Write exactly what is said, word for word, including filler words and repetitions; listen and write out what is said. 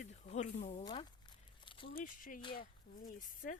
Підгорнула, коли ще є місце.